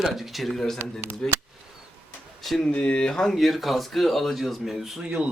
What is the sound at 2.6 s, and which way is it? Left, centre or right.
Speech, left.